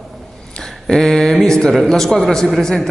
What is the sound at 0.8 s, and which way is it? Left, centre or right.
A man's voice, centre.